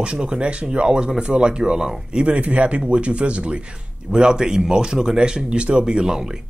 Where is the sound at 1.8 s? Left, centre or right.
Centre.